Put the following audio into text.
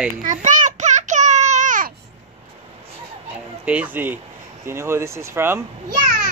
A big package! And Paisley, do you know who this is from? Yeah!